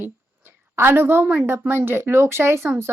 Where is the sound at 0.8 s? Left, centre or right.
Right.